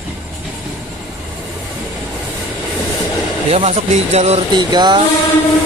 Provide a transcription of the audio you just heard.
Dia masuk di jalur 3.